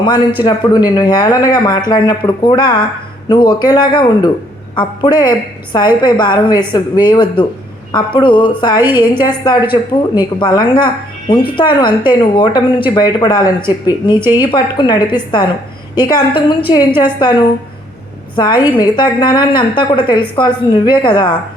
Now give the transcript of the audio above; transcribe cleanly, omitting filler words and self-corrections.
అవమానించినప్పుడు, నిన్ను హేళనగా మాట్లాడినప్పుడు కూడా నువ్వు ఒకేలాగా ఉండు. అప్పుడే సాయిపై భారం వేయవద్దు. అప్పుడు సాయి ఏం చేస్తాడు చెప్పు? నీకు బలంగా ఉంచుతాను అంతే. నువ్వు ఓటమి నుంచి బయటపడాలని చెప్పి నీ చెయ్యి పట్టుకుని నడిపిస్తాను. ఇక అంతకుమించి ఏం చేస్తాను? సాయి మిగతా జ్ఞానాన్ని అంతా కూడా తెలుసుకోవాల్సింది నువ్వే కదా.